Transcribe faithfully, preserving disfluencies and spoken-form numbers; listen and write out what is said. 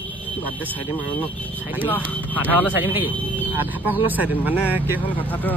বাদ দে, চাই দিম আৰু ন। চাই দিম আৰু, আধা হ'লে চাই দিম নেকি? আধা পৰা হ'লেও চাই দিম। মানে কি হ'ল কথাটো।